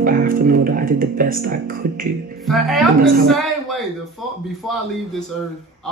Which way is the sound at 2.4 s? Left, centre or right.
Centre.